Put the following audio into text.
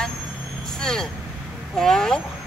4、5。